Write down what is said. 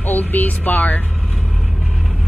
Old Base Bar.